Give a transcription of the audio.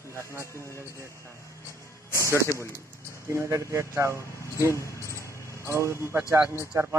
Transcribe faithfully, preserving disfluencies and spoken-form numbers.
घटना तीन बजे के डेट था। फिर से बोलिए। तीन बजे के डेट था वो दिन और बच्चा आदमी चार पाँच।